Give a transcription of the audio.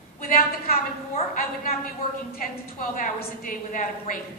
Without the Common Core, I would not be working 10 to 12 hours a day without a break.